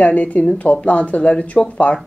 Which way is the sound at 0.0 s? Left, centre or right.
Left.